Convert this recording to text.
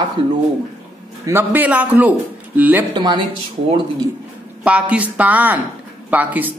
लोग, 90 लाख लोग लेफ्ट माने छोड़ दिए। पाकिस्तान।